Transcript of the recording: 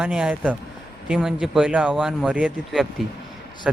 आहेत. ती म्हणजे पहिलं आव्हान मर्यादित व्याप्ती.